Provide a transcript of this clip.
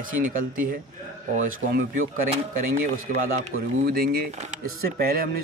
ऐसी निकलती है और इसको हम उपयोग करेंगे, उसके बाद आपको रिव्यू देंगे। इससे पहले हमने।